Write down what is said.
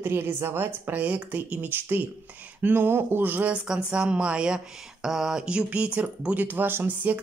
Реализовать проекты и мечты. Но уже с конца мая Юпитер будет в вашем секторе.